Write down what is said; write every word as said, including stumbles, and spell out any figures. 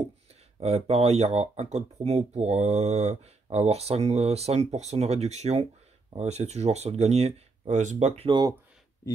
Euh, pareil, il y aura un code promo pour euh, avoir cinq, cinq pour cent de réduction. Euh, c'est toujours ça de gagner. Euh, ce bac-là,